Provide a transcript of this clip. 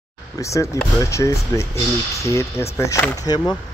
Recently purchased the AnyKit inspection camera.